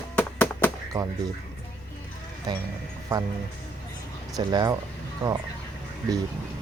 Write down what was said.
ก่อนบีบ แต่งฟัน เสร็จแล้วก็ บีบ